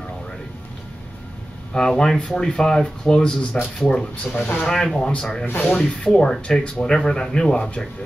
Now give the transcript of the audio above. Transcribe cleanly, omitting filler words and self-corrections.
Already. Line 45 closes that for loop. So by the time, oh, I'm sorry, and 44 takes whatever that new object